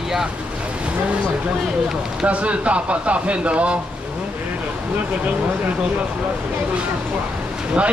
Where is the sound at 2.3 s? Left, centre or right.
Right.